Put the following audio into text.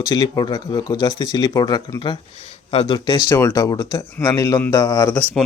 Chilli powder ಹಾಕಬೇಕು. ಜಾಸ್ತಿ chilli powder ಹಾಕೊಂಡ್ರೆ ಅದು ಟೇಸ್ಟೇ ಹೊಲ್ಟೋಗ್ಬಿಡುತ್ತೆ. ನಾನು ಇಲ್ಲೊಂದು ಅರ್ಧ ಸ್ಪೂನ್.